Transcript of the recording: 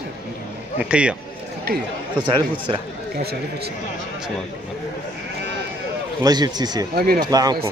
نقية. نقية. تتعرف وتسرح. كتعرف وتسرح. تبارك الله. الله يجيب التيسير. امين. الله يعاونكم.